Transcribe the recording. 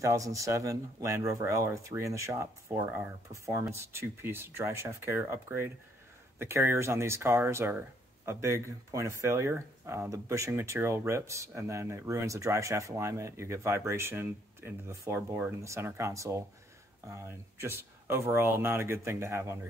2007 Land Rover LR3 in the shop for our performance two-piece driveshaft carrier upgrade. The carriers on these cars are a big point of failure. The bushing material rips and then it ruins the driveshaft alignment. You get vibration into the floorboard and the center console. Just overall, not a good thing to have under